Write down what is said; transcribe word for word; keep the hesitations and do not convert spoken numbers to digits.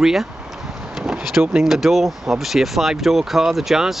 Rear, just opening the door, obviously a five-door car, the Jazz.